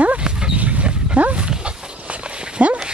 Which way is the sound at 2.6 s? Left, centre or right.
Right.